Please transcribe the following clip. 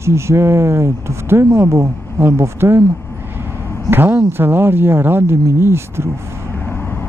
Się tu w tym albo w tym. Kancelaria Rady Ministrów.